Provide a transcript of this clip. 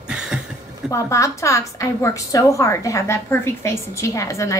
While Bob talks, I work so hard to have that perfect face that she has, and I